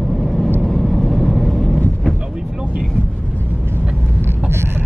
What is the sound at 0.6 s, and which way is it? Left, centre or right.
Vehicle, centre.